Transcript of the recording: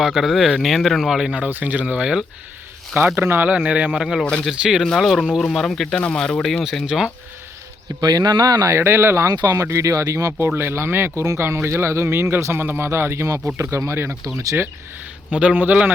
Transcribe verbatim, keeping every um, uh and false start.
பார்க்குறது நேந்திரன் வாழை நடவு செஞ்சுருந்த வயல். காற்றுனால நிறைய மரங்கள் உடஞ்சிருச்சு. இருந்தாலும் ஒரு நூறு மரம் கிட்ட நம்ம அறுவடையும் செஞ்சோம். இப்போ என்னென்னா, நான் இடையில long format video அதிகமாக போடல. எல்லாமே குறுங்காணொலிகள், அதுவும் மீன்கள் சம்மந்தமாக தான் அதிகமாக போட்டிருக்கிற மாதிரி எனக்கு தோணுச்சு. முதல் முதல்ல நான்.